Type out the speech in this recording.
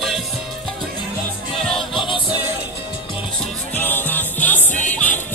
Los quiero conocer por sus trovas.